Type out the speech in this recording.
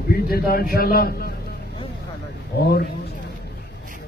بیت تا انشاءاللہ۔ اور۔